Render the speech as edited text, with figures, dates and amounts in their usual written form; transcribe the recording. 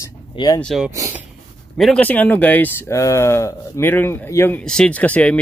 Ayan, so meron kasing ano guys, meron yung seeds kasi ay.